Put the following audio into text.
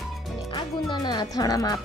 અને આ ગુંદાના અથાણામાં.